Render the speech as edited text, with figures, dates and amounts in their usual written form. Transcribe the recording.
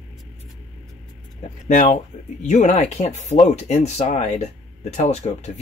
Now, you and I can't float inside the telescope to